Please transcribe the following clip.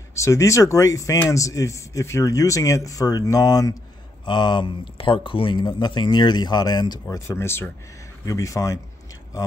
So these are great fans if you're using it for non part cooling, nothing near the hot end or thermistor, you'll be fine.